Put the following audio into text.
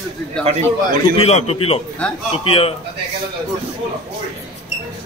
টুপি লওক, টুপি লওক, টুপি।